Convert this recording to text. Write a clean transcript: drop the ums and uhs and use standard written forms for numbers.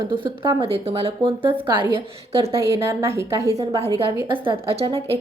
परंतु सुतकामध्ये तुम्हाला कोणतंच कार्य करता येणार नाही. काही जण बाहेरगावी असतात, अचानक.